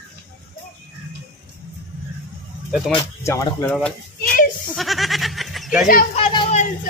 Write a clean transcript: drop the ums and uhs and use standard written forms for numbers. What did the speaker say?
তোমার জামাটা খুলে দাও তাহলে। ইস, কি সব কথা বলছো।